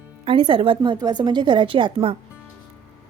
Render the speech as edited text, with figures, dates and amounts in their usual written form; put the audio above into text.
आणि सर्वात महत्त्वाचं म्हणजे घराची आत्मा.